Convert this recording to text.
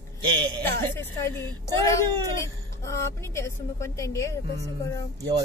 Yeah. Tak sekali. Korang kena apa ni, tengok semua content dia. Lepas tu korang You all.